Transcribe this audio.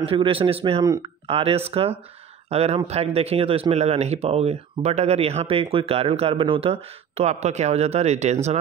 Configuration इसमें हम RS का अगर हम फैक्ट देखेंगे तो इसमें लगा नहीं पाओगे, बट अगर यहाँ पे कोई कायरल कार्बन होता तो आपका क्या हो जाता, रिटेंशन।